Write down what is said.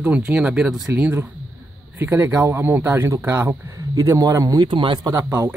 Redondinha na beira do cilindro. Fica legal a montagem do carro e demora muito mais para dar pau.